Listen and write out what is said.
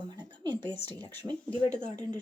வணக்கம், என் பெயர் Srilakshmi. Give it thought.